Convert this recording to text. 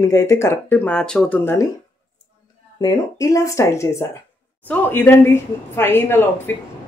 దీనికైతే correct match అవుతుందని నేను ఇలా స్టైల్ చేశాను. సో ఇదండి ఫైనల్ అవుట్ఫిట్.